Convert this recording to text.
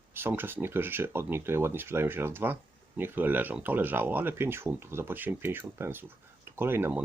Są niektóre rzeczy od nich, które ładnie sprzedają się raz, dwa, niektóre leżą. To leżało, ale 5 funtów, zapłaciłem 50 pensów. Tu kolejna moneta.